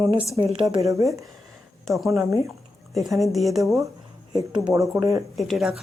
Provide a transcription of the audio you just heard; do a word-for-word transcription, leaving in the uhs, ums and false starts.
স্মেলটা বেরোবে তখন আমি এখানে দিয়ে দেব একটু বড় করে কেটে রাখা।